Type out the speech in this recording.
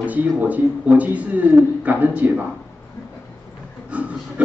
鸡，火鸡，火鸡是感恩节吧？